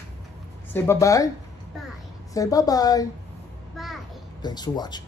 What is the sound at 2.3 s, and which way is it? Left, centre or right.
Speech, centre.